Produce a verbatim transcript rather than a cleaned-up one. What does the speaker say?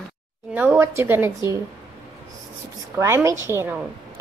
You know what you're gonna do. Subscribe my channel.